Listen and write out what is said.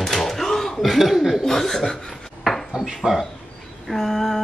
How much fat?